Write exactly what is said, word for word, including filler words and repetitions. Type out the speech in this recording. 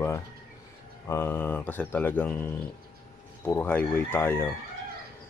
Uh, kasi talagang puro highway tayo.